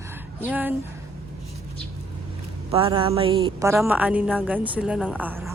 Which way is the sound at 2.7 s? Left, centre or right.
Centre.